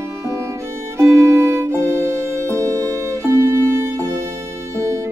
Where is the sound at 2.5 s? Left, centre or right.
Right.